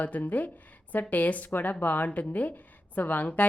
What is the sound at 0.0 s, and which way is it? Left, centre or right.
A woman's voice, left.